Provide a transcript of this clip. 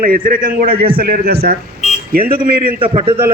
వ్యతిరేకం కూడా చేస్తలేరు కదా సార్. ఎందుకు మీరు ఇంత పట్టుదల?